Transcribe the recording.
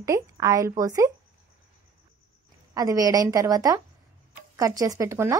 Oil పోసి అది వేడైన తర్వాత కట్ చేసి పెట్టుకున్న.